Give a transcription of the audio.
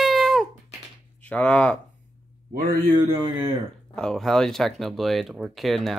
Shut up. What are you doing here? Oh, hell you, Technoblade. We're kidnapped.